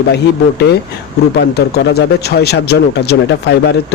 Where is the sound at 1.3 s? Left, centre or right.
Left.